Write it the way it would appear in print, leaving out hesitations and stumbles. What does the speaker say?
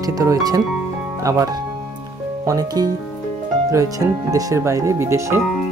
রয়েছেন, আবার অনেকেই রয়েছেন দেশের বাইরে, বিদেশে।